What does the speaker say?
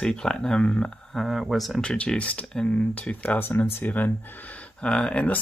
Platinum was introduced in 2007, and this